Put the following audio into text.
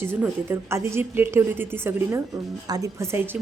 शिजून होते. तर आधी जी प्लेट ठेवली होती ती सगळी ना आधी फसायची.